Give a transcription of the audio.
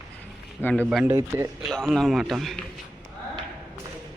ఇదిగోండి బండి అయితే ఇలా ఉందన్నమాట.